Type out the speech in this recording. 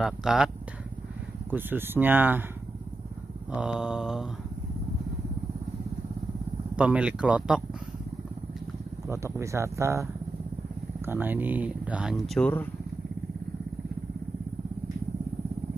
Masyarakat, khususnya pemilik klotok wisata, karena ini udah hancur.